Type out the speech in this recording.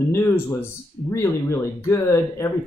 The news was really, really good.